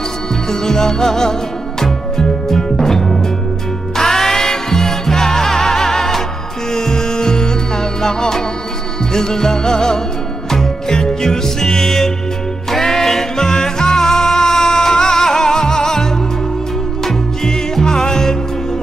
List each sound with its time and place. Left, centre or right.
0.5 s music: centre